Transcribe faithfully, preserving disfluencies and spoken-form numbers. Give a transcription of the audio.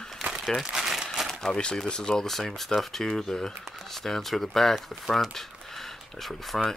Okay. Obviously, this is all the same stuff too. The stands for the back, the front. There's for the front.